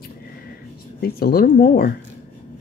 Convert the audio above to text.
Needs a little more.